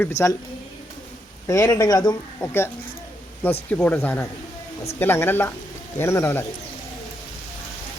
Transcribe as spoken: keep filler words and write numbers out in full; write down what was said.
പിടിപ്പിച്ചാൽ പേനുണ്ടെങ്കിൽ അതും ഒക്കെ നശിച്ചു പോകുന്ന സാധനമാണ്. നശിക്കല്ല, അങ്ങനല്ല, പേനൊന്നും ഉണ്ടാവില്ല അത്.